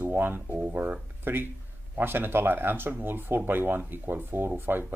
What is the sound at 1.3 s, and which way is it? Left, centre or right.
Speech, right.